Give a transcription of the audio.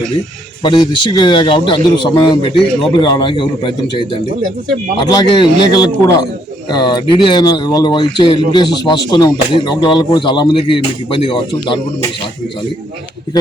But ఇది restrict area కాబట్టి అందరూ సమన్వయం పెట్టి లోపలికి రావడానికి ఎవరు ప్రయత్నం చేయొద్దండి. అట్లాగే విలేకరులకు కూడా డీడీ అయిన వాళ్ళు ఇచ్చే లిమిటేషన్స్ పాస్తూనే ఉంటుంది. లోకల్ వాళ్ళకు కూడా చాలా మందికి మీకు ఇబ్బంది కావచ్చు, దాన్ని కూడా మీరు సహకరించాలి. ఇక్కడ.